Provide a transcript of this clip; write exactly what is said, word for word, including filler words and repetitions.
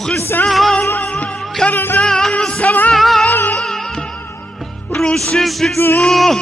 مخلصان کردم سوال روش بگو.